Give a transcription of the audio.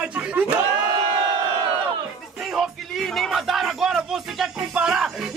Então, sem Rock Lee nem Madara, agora você quer comparar?